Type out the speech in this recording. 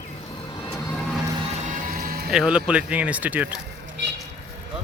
এই হলো polytechnic institute.